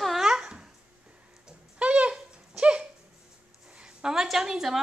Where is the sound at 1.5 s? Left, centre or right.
Right.